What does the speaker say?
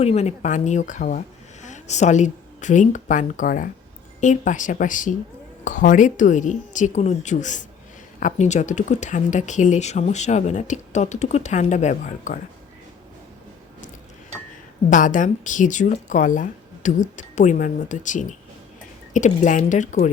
পরিমাণে পানীয় খাওয়া, সলিড ড্রিঙ্ক পান করা, এর পাশাপাশি ঘরে তৈরি যে কোনো জুস, আপনি যতটুকু ঠান্ডা খেলে সমস্যা হবে না ঠিক ততটুকু ঠান্ডা ব্যবহার করা। বাদাম, খেজুর, কলা, দুধ, পরিমাণ মতো চিনি, এটা ব্লেন্ডার করে।